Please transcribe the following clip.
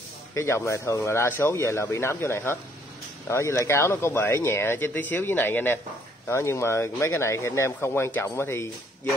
Cái dòng này thường là đa số về là bị nám chỗ này hết. Đó, với lại cái áo nó có bể nhẹ trên tí xíu dưới này nha anh em. Đó, nhưng mà mấy cái này thì anh em không quan trọng thì vô.